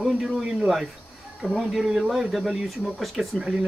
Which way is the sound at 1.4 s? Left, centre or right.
Centre.